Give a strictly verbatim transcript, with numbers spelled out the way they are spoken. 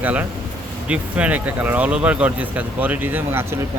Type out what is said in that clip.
Colour, different একটা colour, all over gorgeous কাজ, body design এবং আঁচলের।